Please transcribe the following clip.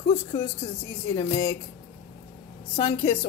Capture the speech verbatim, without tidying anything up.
Couscous, because it's easy to make. Sunkist.